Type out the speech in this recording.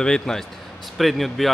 19, sprednji odbijalec.